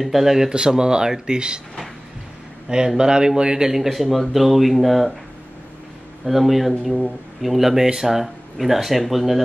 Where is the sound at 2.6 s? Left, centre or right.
Centre.